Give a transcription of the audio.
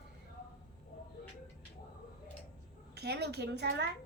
걔는 괜찮아?